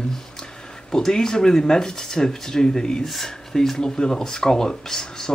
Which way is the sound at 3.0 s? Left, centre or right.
Centre.